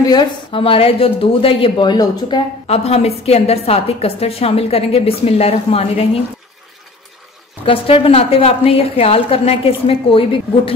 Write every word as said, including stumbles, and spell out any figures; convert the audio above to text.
Viewers, हमारा जो दूध है ये बॉईल हो चुका है। अब हम इसके अंदर साथ ही कस्टर्ड शामिल करेंगे। बिस्मिल्लाहिर्रहमानिर्रहीम। कस्टर्ड बनाते हुए आपने ये ख्याल करना है कि इसमें कोई भी गुठली।